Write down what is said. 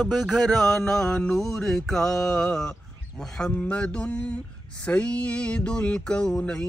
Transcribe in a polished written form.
घराना नूर का, मुहम्मदुन सय्यिदुल कौनैन।